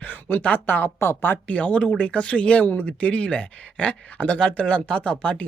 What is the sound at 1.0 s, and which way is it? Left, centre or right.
Speech, left.